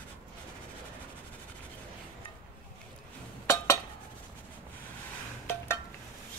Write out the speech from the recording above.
(no speech)